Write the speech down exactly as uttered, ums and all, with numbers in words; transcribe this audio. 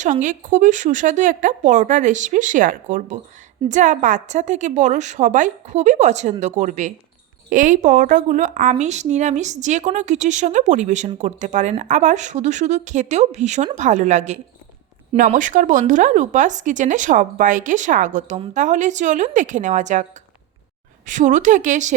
সঙ্গে খুবই সুস্বাদু একটা পরোটার রেসিপি শেয়ার করব, যা বাচ্চা থেকে বড় সবাই খুবই পছন্দ করবে। এই পরোটাগুলো আমিষ নিরামিষ যে কোনো কিছুর সঙ্গে পরিবেশন করতে পারেন, আবার শুধু শুধু খেতেও ভীষণ ভালো লাগে। নমস্কার বন্ধুরা, রূপাস কিচেনে সবাইকে স্বাগতম। তাহলে চলুন দেখে নেওয়া যাক। শুরু থেকে।